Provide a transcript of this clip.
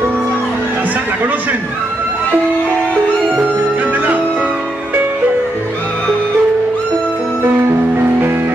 ¿La conocen? Cántela.